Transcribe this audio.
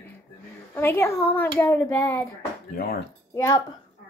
When I get home, I'm going to bed. You are? Yep.